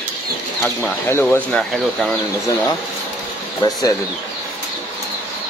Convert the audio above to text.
حجمها حلو وزنها حلو كمان الميزان. بس دي.